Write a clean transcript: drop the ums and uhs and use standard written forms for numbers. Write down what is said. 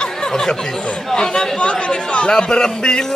Ho capito. Una poco di poco. La Brambilla.